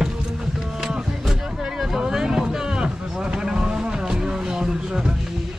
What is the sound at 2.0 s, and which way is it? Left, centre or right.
Vehicle, centre.